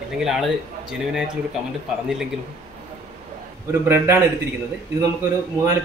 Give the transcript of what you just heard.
അല്ലെങ്കിൽ ആള് ജെനുവിനായിട്ടുള്ളൊരു കമൻറ്റ് പറഞ്ഞില്ലെങ്കിലും ഒരു ബ്രെഡാണ് എടുത്തിരിക്കുന്നത്. ഇത് നമുക്കൊരു 3-4.